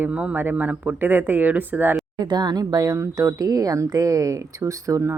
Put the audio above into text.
మరి మన పొట్టిదైతే ఏడుస్తుందా లేదా అని భయంతో అంతే చూస్తున్నాను.